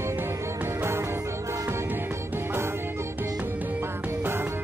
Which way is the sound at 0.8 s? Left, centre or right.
Right.